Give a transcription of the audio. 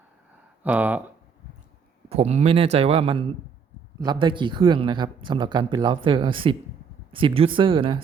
ผมไม่แน่ใจว่ามันรับได้กี่เครื่องนะครับสำหรับการเป็นเราเตอร์10 user นะ